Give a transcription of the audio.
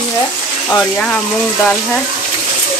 है और यहाँ मूंग दाल है।